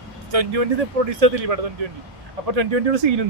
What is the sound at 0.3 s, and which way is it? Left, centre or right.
Speech, right.